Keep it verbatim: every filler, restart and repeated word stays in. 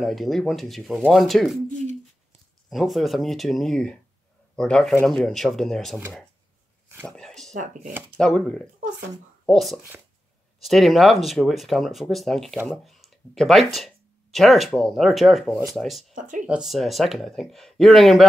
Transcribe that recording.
Ideally. One, two, three, four, one, two. Mm-hmm. And hopefully with a Mewtwo and Mew or Darkrai and Umbreon shoved in there somewhere. That'd be nice. That'd be great. That would be great. Awesome. Awesome. Stadium Nav. I'm just going to wait for the camera to focus. Thank you, camera. Gabite. Cherish Ball. Another Cherish Ball. That's nice. Is that three? That's uh, second, I think. Ear Ringing Bell.